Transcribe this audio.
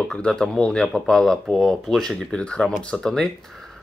Когда там молния попала по площади перед храмом сатаны.